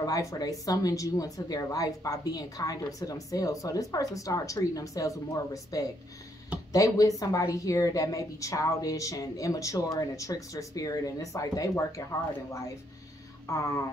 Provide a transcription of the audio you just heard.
Life, or they summoned you into their life by being kinder to themselves. So this person started treating themselves with more respect. They with somebody here that may be childish and immature and a trickster spirit, and it's like they working hard in life.